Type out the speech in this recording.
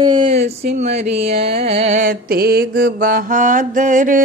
सिमरियै Tegh Bahadur.